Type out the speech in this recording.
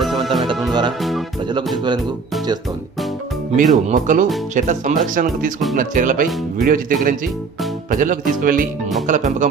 ఆదర్శవంతమైన కథనం ద్వారా ప్రజలకు తీసుకువెళ్లేందుకు కృషి చేస్తోంది. మీరు మొక్కలు, చెట్ల సంరక్షణకు తీసుకుంటున్న చర్యలపై వీడియో చిత్రీకరించి ప్రజల్లోకి తీసుకువెళ్లి మొక్కల పెంపకం.